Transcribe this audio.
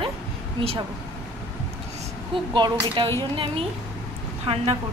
মিশাবো। খুব গরম এটা, ওই জন্যে আমি ঠান্ডা করছি।